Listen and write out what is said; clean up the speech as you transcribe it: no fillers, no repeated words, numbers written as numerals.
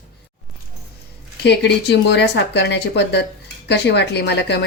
खेकडी चिंबोऱ्या साफ करण्याची पद्धत कशी वाटली मला कमेंट.